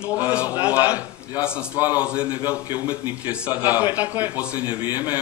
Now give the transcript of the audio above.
Obavezno, da. Ja sam stvarao za jedne velike umetnike sada Tako je, tako je. u posljednje vrijeme.